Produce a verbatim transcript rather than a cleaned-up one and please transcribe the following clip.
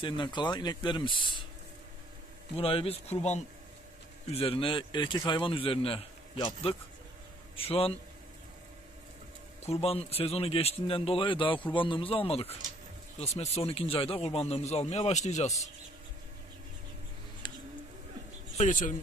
Kalan ineklerimiz. Burayı biz kurban üzerine, erkek hayvan üzerine yaptık. Şu an kurban sezonu geçtiğinden dolayı daha kurbanlığımızı almadık. Kısmetse on ikinci ayda kurbanlığımızı almaya başlayacağız. Geçelim.